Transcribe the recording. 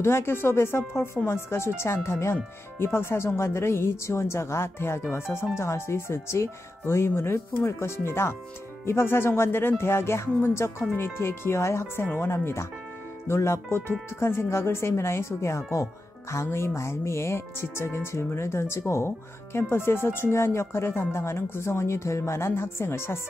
고등학교 수업에서 퍼포먼스가 좋지 않다면 입학사정관들은 이 지원자가 대학에 와서 성장할 수 있을지 의문을 품을 것입니다. 입학사정관들은 대학의 학문적 커뮤니티에 기여할 학생을 원합니다. 놀랍고 독특한 생각을 세미나에 소개하고 강의 말미에 지적인 질문을 던지고 캠퍼스에서 중요한 역할을 담당하는 구성원이 될 만한 학생을 찾습니다.